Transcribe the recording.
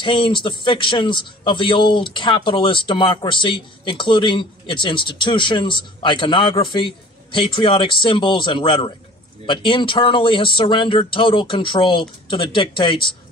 Maintains the fictions of the old capitalist democracy, including its institutions, iconography, patriotic symbols, and rhetoric, but internally has surrendered total control to the dictates